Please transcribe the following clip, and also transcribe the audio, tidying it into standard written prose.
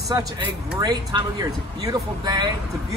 Such a great time of year. It's a beautiful day. It's a